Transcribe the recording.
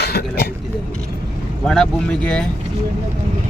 ನಿಮಗೆಲ್ಲ ಗೊತ್ತಿದೆ. ಒಣ ಭೂಮಿಗೆ.